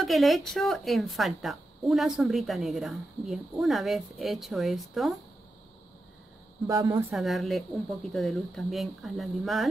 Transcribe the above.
Que le he hecho en falta una sombrita negra. Bien, una vez hecho esto, vamos a darle un poquito de luz también al lagrimal.